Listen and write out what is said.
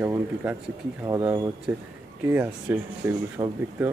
কেমন কী কাটছে, কী খাওয়া দাওয়া হচ্ছে, কে আসছে, সেগুলো সব দেখতে।